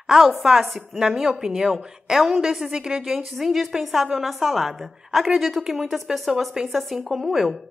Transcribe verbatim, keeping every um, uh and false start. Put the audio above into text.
A alface, na minha opinião, é um desses ingredientes indispensável na salada. Acredito que muitas pessoas pensam assim como eu.